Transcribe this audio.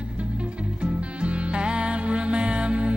And remember.